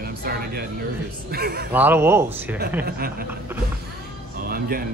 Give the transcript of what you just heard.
I'm starting to get nervous. A lot of wolves here. Oh, I'm getting